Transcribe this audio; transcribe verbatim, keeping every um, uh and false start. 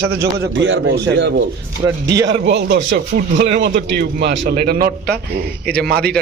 সাথে যোগাযোগ করে ডিয়ার বল, ডিয়ার বল। পুরো ডিয়ার বল দর্শক, ফুটবলের মতো টিউব মাশাআল্লাহ। এটা নটটা, এই যে মাদিটা।